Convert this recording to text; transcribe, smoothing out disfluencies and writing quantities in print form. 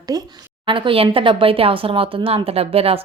మనకు ఎంత డబ్బు అయితే అవసరం అవుతుందో అంత డబ్బే.